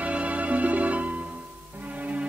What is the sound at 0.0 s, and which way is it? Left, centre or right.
Music, right.